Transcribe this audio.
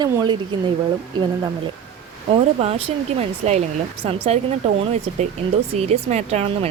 മുകളിലിരിക്കുന്ന ഇവളും ഇവനും തമ്മിൽ. ഓരോ ഭാഷ എനിക്ക് മനസ്സിലായില്ലെങ്കിലും സംസാരിക്കുന്ന ടോൺ വെച്ചിട്ട് എന്തോ സീരിയസ് മാറ്റർ ആണെന്ന്.